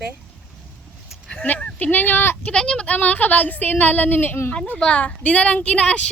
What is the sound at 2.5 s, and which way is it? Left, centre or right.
Speech, centre.